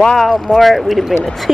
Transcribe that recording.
Walmart. We done been to